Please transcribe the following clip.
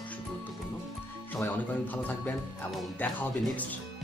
গুরুত্বপূর্ণ। সবাই অনেক অনেক ভালো থাকবেন এবং দেখা হবে নেক্সট।